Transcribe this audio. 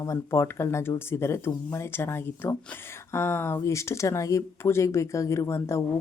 ಒಂದು ಪಾಟ್ಗಳನ್ನ ಜೋಡಿಸಿದ್ದಾರೆ. ತುಂಬಾ ಚೆನ್ನಾಗಿತ್ತು. ಎಷ್ಟು ಚೆನ್ನಾಗಿ ಪೂಜೆಗೆ ಬೇಕಾಗಿರುವಂಥ ಹೂ.